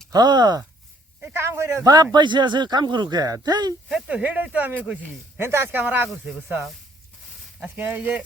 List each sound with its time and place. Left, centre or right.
0.1 s speech: right
1.3 s a man's voice: right
1.8 s a man's voice: right
2.1 s speech: right
3.8 s speech: centre
5.4 s a man's voice: right
6.3 s speech: right
7.6 s speech: right